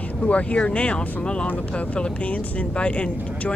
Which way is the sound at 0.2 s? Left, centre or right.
Left.